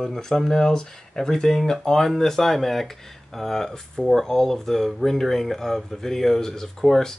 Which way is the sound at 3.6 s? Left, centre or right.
Centre.